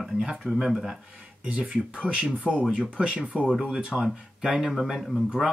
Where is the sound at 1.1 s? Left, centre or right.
Right.